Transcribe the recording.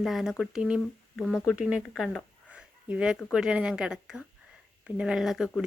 ആനക്കുട്ടീനെയും ബൊമ്മക്കുട്ടീനെയൊക്കെ കണ്ടോ? ഇവരൊക്കെ കൂടിയാണ് ഞാൻ കിടക്കുക. പിന്നെ വെള്ളമൊക്കെ കുടിച്ച്.